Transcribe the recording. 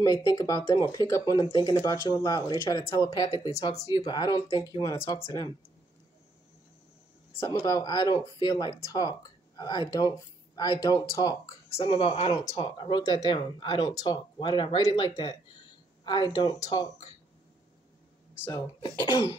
May think about them or pick up on them thinking about you a lot, or they try to telepathically talk to you, but I don't think you want to talk to them. Something about I don't feel like talk. I don't talk. Something about I don't talk. I wrote that down. I don't talk. Why did I write it like that? I don't talk. So.